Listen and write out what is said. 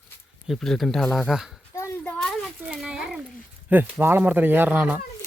எப்படி இருக்குன்ட்டு அழகா. இந்த வாழை மரத்தில் நான் ஏறேன். ஏ, வாழை மரத்தில் ஏறுறானா?